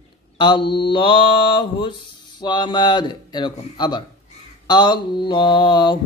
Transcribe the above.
আল্লাহুস সামাদ, এরকম। আবার আল্লাহু।